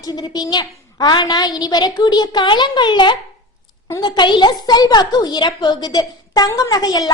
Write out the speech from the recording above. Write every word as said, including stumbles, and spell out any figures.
இருந்திருப்பீங்க. ஆனா இனி வரக்கூடிய காலங்கள்ல உங்க கையில செல்வாக்கு உயர போகுது. தங்கம் நகையெல்லாம்.